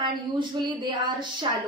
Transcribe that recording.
And usually they are shallow.